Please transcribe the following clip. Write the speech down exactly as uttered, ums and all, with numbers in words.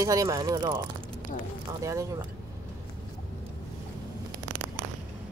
商店买的那个肉。嗯。好，等一下再去买。